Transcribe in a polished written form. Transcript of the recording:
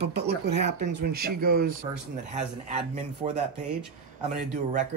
But look what happens when she goes, person that has an admin for that page. I'm going to do a record.